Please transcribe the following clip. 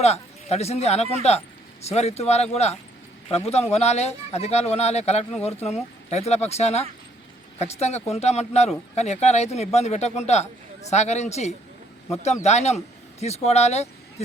కూడా తడిసింది అనకుండా చివరి ఎత్తు వరకు కూడా ప్రభుత్వం కొనాలి, అధికారులు కొనాలి, కలెక్టర్ను కోరుతున్నాము. రైతుల పక్షాన ఖచ్చితంగా కొంటామంటున్నారు. కానీ ఎక్కడ రైతును ఇబ్బంది పెట్టకుండా సహకరించి మొత్తం ధాన్యం తీసుకోవాలి.